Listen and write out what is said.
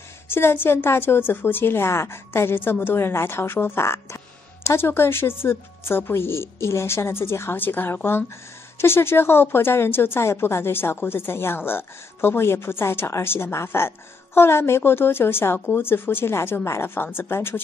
现在见大舅子夫妻俩带着这么多人来讨说法，他就更是自责不已，一连扇了自己好几个耳光。这事之后，婆家人就再也不敢对小姑子怎样了，婆婆也不再找儿媳的麻烦。后来没过多久，小姑子夫妻俩就买了房子搬出去。